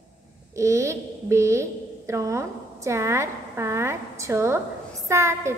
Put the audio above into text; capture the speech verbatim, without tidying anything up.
એક, બે, ત્રણ, ચાર, પાંચ, છ, સાત.